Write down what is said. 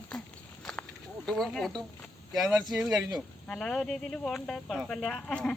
Vote canvas ചെയ്ത് കഴിഞ്ഞു. നല്ല രീതിയിൽ പോകുന്നുണ്ട്, കുഴപ്പമില്ല.